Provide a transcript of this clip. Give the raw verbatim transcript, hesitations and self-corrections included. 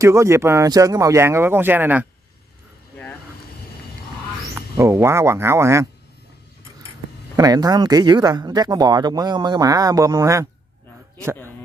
Chưa có dịp sơn cái màu vàng của con xe này nè. Dạ. Ồ, quá hoàn hảo rồi ha. Cái này anh Thắng anh kỹ dữ ta, anh trét nó bò trong mấy, mấy cái mã bơm luôn ha. Dạ,